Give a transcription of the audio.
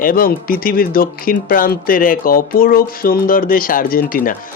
এবং পৃথিবীর দক্ষিণ প্রান্তের এক অপরূপ সুন্দর দেশ আর্জেন্টিনা।